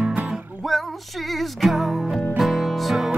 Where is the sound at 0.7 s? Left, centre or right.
Centre.